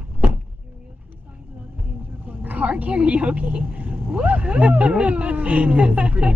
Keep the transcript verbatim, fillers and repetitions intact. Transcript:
Car karaoke? Woohoo!